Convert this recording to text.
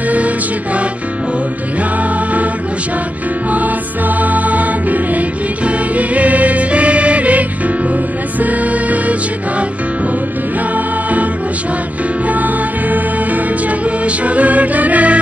Çıkar, orduya koşar, aslan yürekli köy yiğitleri. Burası çıkar, orduya koşar, yarın çavuş olur.